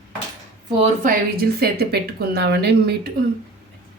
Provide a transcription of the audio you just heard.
4-5 whistles అయితే పెట్టుకుందామండి.